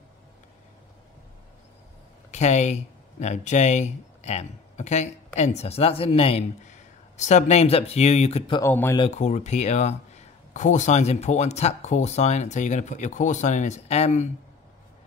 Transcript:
K, no, J, M. Okay, enter. So that's a name. Subname's up to you. You could put, oh, my local repeater. Call sign's important. Tap call sign. So you're going to put your call sign in as M.